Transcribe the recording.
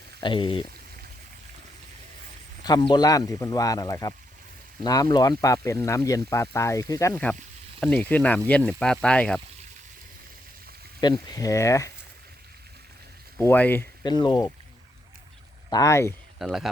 ไอ้คำโบราณที่เพิ่นว่านั่นแหละครับ น้ำร้อนปลาเป็นน้ำเย็นปลาตายคือกันครับ อันนี้คือน้ำเย็นนี่ปลาตายครับ เป็นแผล ป่วยเป็นโรคตายนั่นแหละครับ